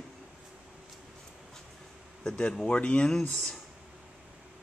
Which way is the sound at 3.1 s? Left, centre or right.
Centre.